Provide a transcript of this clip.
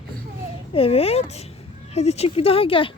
Evet. Hadi çık bir daha gel.